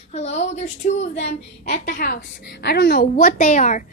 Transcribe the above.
Hello, there's two of them at the house. I don't know what they are.